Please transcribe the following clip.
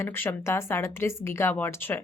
ક્ષમતા 37 ગીગાવોટ છે.